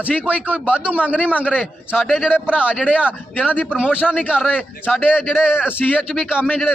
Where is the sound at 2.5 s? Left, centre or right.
Right.